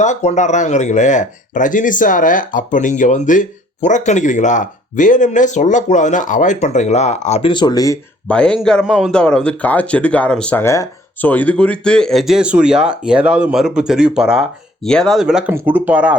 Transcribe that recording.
தான் கொண்டாடுறாங்கிறீங்களே ரஜினி சாரை, அப்போ நீங்கள் வந்து புறக்கணிக்கிறீங்களா, வேணும்னே சொல்லக்கூடாதுன்னு அவாய்ட் பண்ணுறீங்களா அப்படின்னு சொல்லி பயங்கரமாக வந்து அவரை வந்து காய்ச்சி எடுக்க ஆரம்பிச்சிட்டாங்க. ஸோ இது குறித்து எஸ்ஜே சூர்யா ஏதாவது மறுப்பு தெரிவிப்பாரா, ஏதாவது விளக்கம் கொடுப்பாரா?